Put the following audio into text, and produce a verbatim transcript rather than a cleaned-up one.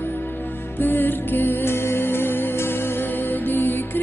Perché di